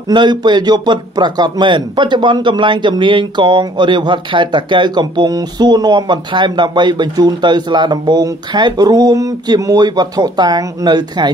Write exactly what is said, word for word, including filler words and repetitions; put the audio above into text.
នៅពេលយប់ពិតប្រាកដមែន។ បច្ចុប្បន្នកម្លាំងជំនាញកងរាជអាវុធហត្ថខេត្តតាកែវកំពុងសួរនាំបន្ថែមដើម្បីបញ្ជូនទៅសាលាដំបងខេត្តរួមជាមួយវត្ថុតាងនៅថ្ងៃ។